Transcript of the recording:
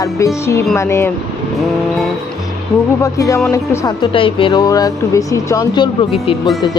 আর বেশি মানে ঘুঘু পাখি যেমন একটু শান্ত টাইপের, ওরা একটু বেশি চঞ্চল প্রকৃতির বলতে চাই।